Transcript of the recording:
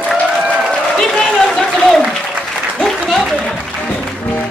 Steve Meijer am Saxophon. Luke.